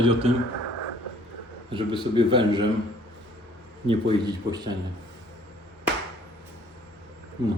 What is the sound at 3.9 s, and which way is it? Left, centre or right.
Speech, centre.